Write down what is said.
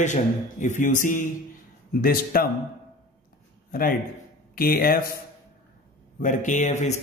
If you see this term, right, Kf, where Kf is